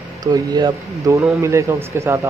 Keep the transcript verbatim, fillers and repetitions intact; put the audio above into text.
तो ये आप दोनों मिलेगा उसके साथ।